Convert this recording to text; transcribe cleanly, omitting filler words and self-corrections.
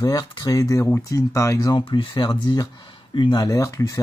Créer des routines, par exemple, lui faire dire une alerte, lui faire